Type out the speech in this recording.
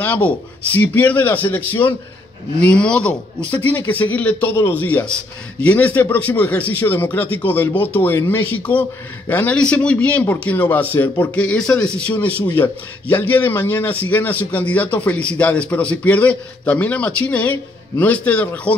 Bravo. Si pierde la selección, ni modo. Usted tiene que seguirle todos los días. Y en este próximo ejercicio democrático del voto en México, analice muy bien por quién lo va a hacer, porque esa decisión es suya. Y al día de mañana, si gana su candidato, felicidades. Pero si pierde, también a Machine, ¿eh? No esté de rajón.